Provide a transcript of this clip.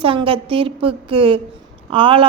சங்க தீர்ப்புக்கு.